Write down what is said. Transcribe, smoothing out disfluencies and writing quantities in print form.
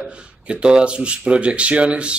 que todas sus proyecciones.